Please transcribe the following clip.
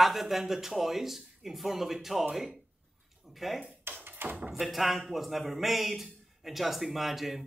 Other than the toys, in form of a toy, okay? The tank was never made, and just imagine.